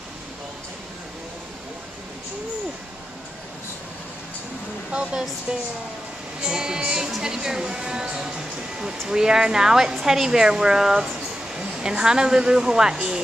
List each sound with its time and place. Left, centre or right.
4.9 s a woman's voice: right